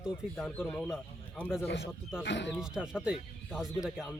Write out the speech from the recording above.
তৌফিক দান করো মাওলা, আমরা যেন সত্যতার সাথে নিষ্ঠার সাথে কাজগুলোকে।